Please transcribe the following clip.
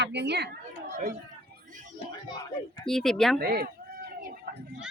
อย่างเงี้ย 20ยัง นี่